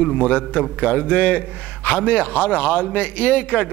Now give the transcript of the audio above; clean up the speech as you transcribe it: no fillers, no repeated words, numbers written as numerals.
मुरत्तब कर दे, हमें हर हाल में एक।